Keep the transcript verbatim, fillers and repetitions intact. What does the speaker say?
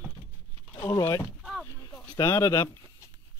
All right. Oh my God. Start it up.